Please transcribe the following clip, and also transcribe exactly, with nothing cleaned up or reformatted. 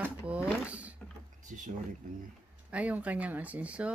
Tapos, Accessory pa niya. Ay, yung kanyang accessory.